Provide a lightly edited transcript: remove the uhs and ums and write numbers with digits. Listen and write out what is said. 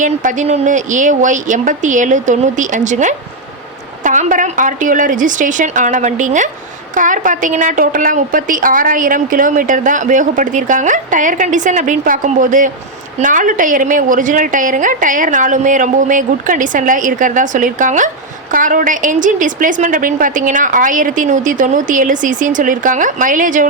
TN 11 AY 8795ங்க. Tambaram ஆர்டிஓவில் registration ஆன வண்டிங்க. Car பார்த்தீங்கன்னா டோட்டலாக 36,000 கிலோமீட்டர் தான் உபயோகப்படுத்தியிருக்காங்க. டயர் கண்டிஷன் அப்படின்னு பார்க்கும்போது நாலு டயருமே ஒரிஜினல் டயருங்க. டயர் நாலுமே ரொம்பவுமே குட் கண்டிஷனில் இருக்கிறதா சொல்லியிருக்காங்க. காரோட என்ஜின் டிஸ்பிளேஸ்மெண்ட் அப்படின்னு பார்த்தீங்கன்னா 1197 சிசின்னு சொல்லியிருக்காங்க. மைலேஜ்.